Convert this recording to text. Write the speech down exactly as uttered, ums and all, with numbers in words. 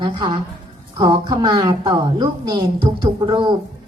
นะคะ ขอขมาต่อลูกเณรทุกๆรูป